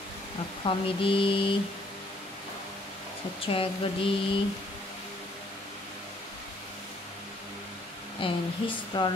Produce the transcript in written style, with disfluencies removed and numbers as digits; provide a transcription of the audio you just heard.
Comedy, tragedy and history.